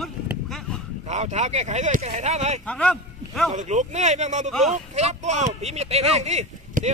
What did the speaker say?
เท้าแก้ไขด้วยแก้ไขเท้าหน่อย เริ่มเร็ว นอนตุกลุกเหนื่อยไม่ต้องนอนตุกลุกขยับตัวเอาผีมีเตะแรงดิ